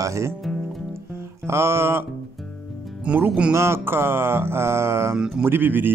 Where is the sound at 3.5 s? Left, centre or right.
Right.